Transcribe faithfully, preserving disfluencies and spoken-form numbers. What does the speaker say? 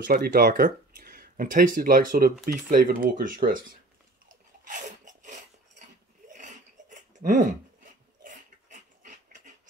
Slightly darker, and tasted like sort of beef-flavoured Walker's crisps. Mmm.